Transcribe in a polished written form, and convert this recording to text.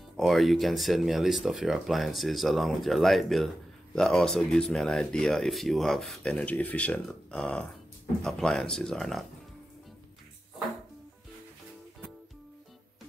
Or you can send me a list of your appliances along with your light bill. That also gives me an idea if you have energy efficient appliances or not.